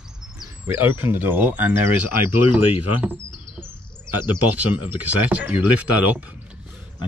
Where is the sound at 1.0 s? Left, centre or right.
Right.